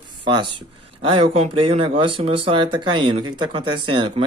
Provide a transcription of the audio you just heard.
Fácil. Ah, eu comprei um negócio e o meu celular tá caindo. O que que tá acontecendo? Como é